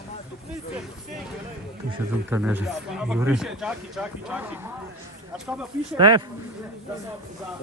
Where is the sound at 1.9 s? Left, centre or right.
Centre.